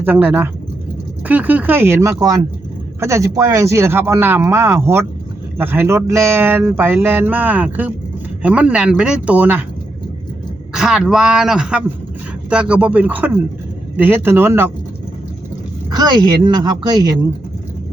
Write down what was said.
จั่งใดนะ คือเคยเห็นมาก่อน เขาเจ้าสิปล่อยไว้จั่งซี้แหละครับ เอาน้ำมาหด แล้วให้รถแล่นไปแล่นมา คือให้มันแน่นไปในตัวนะ คาดว่านะครับ แต่ก็บ่เป็นคนได้เฮ็ดถนนดอก เคยเห็นนะครับ เคยเห็น